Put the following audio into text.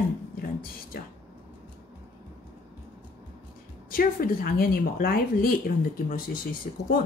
이런 뜻이죠. Cheerful도 당연히 뭐 lively 이런 느낌으로 쓸 수 있을 거고.